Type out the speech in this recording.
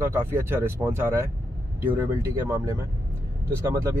का काफ़ी अच्छा रिस्पॉन्स आ रहा है ड्यूरेबिलिटी के मामले में। तो इसका मतलब।